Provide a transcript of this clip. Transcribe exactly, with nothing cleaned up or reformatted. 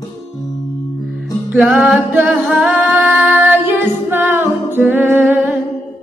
Climb the highest mountain.